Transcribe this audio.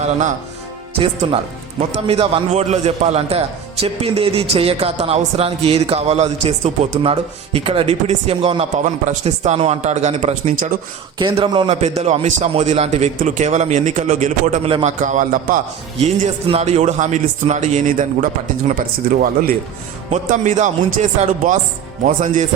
పాలన చేస్తున్నాడు. మొత్తం మీద వన్ వర్డ్లో చెప్పాలంటే చెప్పింది ఏది చేయక తన అవసరానికి ఏది కావాలో అది చేస్తూ పోతున్నాడు. ఇక్కడ డిప్యూటీ సీఎంగా ఉన్న పవన్ ప్రశ్నిస్తాను అంటాడు కానీ ప్రశ్నించాడు. కేంద్రంలో ఉన్న పెద్దలు అమిత్ షా, మోదీ లాంటి వ్యక్తులు కేవలం ఎన్నికల్లో గెలుపోవటంలే మాకు కావాలి తప్ప ఏం చేస్తున్నాడు, ఎవడు హామీలు ఇస్తున్నాడు, ఏనిదని కూడా పట్టించుకునే పరిస్థితులు వాళ్ళు లేరు. మొత్తం మీద ముంచేశాడు బాస్, మోసం చేశాడు.